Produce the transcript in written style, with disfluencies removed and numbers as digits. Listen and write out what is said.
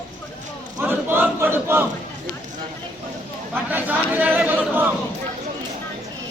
கொடுப்போம், கொடுப்போம். பட்ட சான்றிதழை கொடுப்போம்.